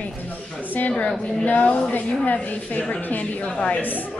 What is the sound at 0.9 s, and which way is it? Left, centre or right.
A woman's voice, left.